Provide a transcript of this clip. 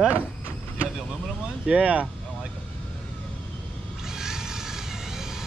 That? Yeah, the aluminum ones? Yeah. I don't like them.